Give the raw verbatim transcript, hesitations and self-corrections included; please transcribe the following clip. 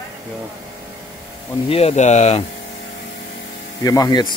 Ja. Und hier der, wir machen jetzt.